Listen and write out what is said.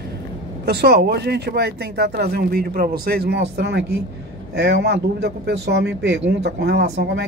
Pessoal, hoje a gente vai tentar trazer um vídeo para vocês mostrando aqui uma dúvida que o pessoal me pergunta com relação a como é